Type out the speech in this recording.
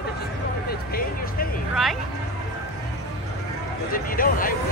It's paying, you're staying. Right? Because if you don't, I.